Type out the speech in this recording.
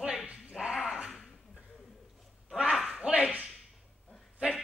Fledge. Fledge.